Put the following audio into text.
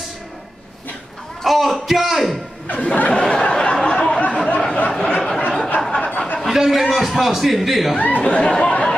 Are gay! You don't get much past him, do you?